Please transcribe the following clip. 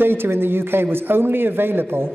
Data in the UK was only available.